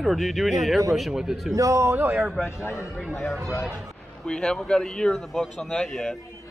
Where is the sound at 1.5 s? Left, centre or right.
Right.